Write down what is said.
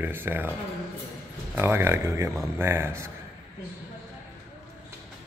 This out. Oh, I gotta go get my mask.